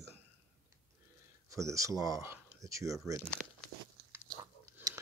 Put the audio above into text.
For this law that you have written.